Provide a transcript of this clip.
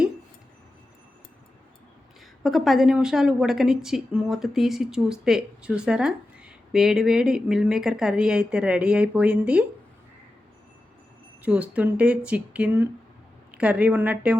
ఒక 10 నిమిషాలు ఉడకనిచ్చి మూత తీసి చూస్తే చూసారా, వేడి వేడి meal maker curry అయితే రెడీ అయిపోయింది. చూస్తుంటే చికెన్ కర్రీ ఉన్నట్టే.